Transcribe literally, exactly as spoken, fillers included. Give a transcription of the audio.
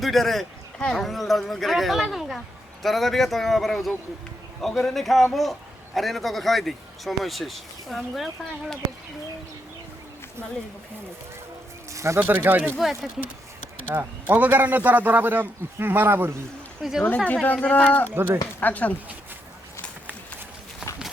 দুইটারে করে খাই। তোরা যাবি তোকে আবার অগরে এনে খাওয়াবো আর এনে তোকে খাওয়াই দিই, সময় শেষ। আমগুলো খাওয়া হলো ভালো হইব খেয়ে। হ্যাঁ, তাড়াতাড়ি খাওয়াই দিই। বয়ে থাকি। হ্যাঁ, অগো কারণে তোরা ধরা পড়ে মারা পড়বি। ওই যে অনেক ধর দে। অ্যাকশন।